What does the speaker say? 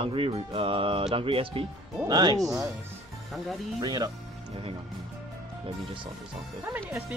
Dangri SP. Oh, Nice. Nice. Dangari. Bring it up. Yeah, hang on. Let me just sort this out first. How many SP?